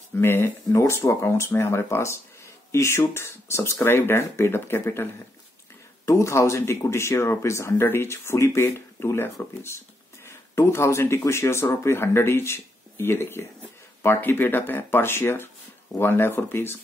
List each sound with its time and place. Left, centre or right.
0.2 s speech: left